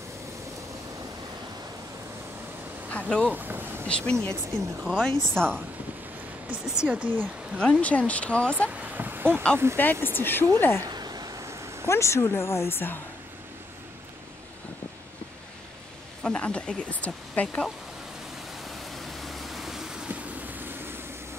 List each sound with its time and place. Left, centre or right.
2.9 s speech: centre
3.3 s speech: right
3.8 s speech: centre
6.5 s speech: centre
7.5 s speech: centre
8.6 s a sound: right
9.6 s speech: right
10.0 s speech: left
10.9 s a sound: right
11.4 s a sound: right
11.9 s speech: left
16.2 s speech: centre
18.6 s vehicle: centre
20.1 s vehicle: right